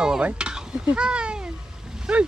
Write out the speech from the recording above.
हुआ भाई?